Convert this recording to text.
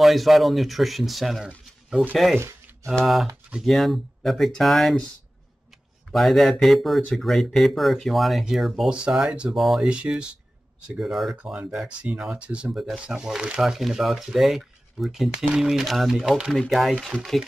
Illinois Vital Nutrition Center. Okay, again, Epoch Times. Buy that paper. It's a great paper if you want to hear both sides of all issues. It's a good article on vaccine autism, but that's not what we're talking about today. We're continuing on the ultimate guide to kick